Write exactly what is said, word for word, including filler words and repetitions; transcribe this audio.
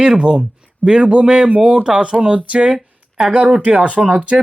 বীরভূম, বীরভূমে মোট আসন হচ্ছে এগারোটি আসন হচ্ছে।